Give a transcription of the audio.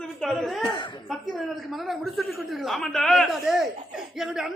விட்டார்கள். சத்தியவனுக்கு மன்னனாக முடிச்சுட்டுக் கொண்டீர்களா? ஆமாண்டா. ஏண்டா டேய், என்னுடைய.